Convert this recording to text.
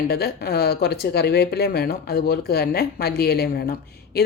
വേണ്ടത് കുറച്ച് കറിവേപ്പിലയും വേണം, അതുപോലെ തന്നെ മല്ലിയിലയും വേണം.